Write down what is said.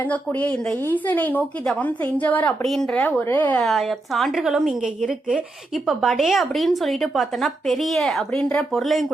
விளங்கக்கூடிய இந்த ஈசனை நோக்கி தவம் செஞ்சவர் அப்படின்ற ஒரு சான்றுகளும் இங்கே இருக்கு. இப்போ படே அப்படின்னு சொல்லிட்டு பார்த்தோன்னா பெரிய அப்படின்ற பொருளையும்.